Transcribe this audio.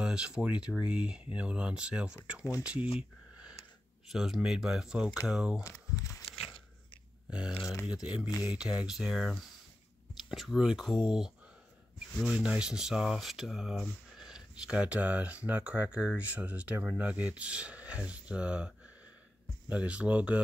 Was 43 and it was on sale for 20. So it's made by FOCO. And you got the NBA tags there. It's really cool. It's really nice and soft. It's got nutcrackers. So it says Denver Nuggets. Has the Nuggets logo.